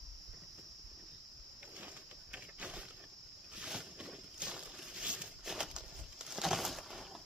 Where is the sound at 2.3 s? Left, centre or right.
Centre.